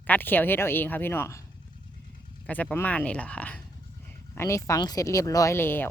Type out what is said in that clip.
กัดแขวเฮ็ดเอาเองค่ะพี่น้อง ก็จะประมาณนี้แหละค่ะ อันนี้ฝังเสร็จเรียบร้อยแล้ว